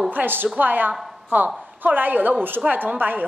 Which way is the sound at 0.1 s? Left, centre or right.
Right.